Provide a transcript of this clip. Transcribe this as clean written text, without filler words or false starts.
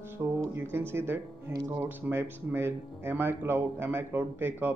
So you can see that Hangouts, Maps, Mail, MiCloud, MiCloud Backup.